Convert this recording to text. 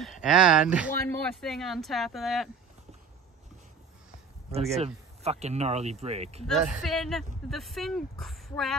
And one more thing on top of that. That's a fucking gnarly break. The fin cracked.